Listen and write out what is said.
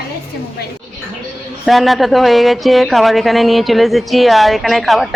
রান্নাটা তো হয়ে গেছে, খাবার এখানে নিয়ে চলে এসেছি। আর এখানে খাবারটা।